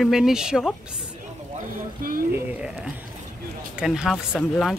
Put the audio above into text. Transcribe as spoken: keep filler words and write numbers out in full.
Many shops. Mm-hmm. Yeah. Can have some lunch.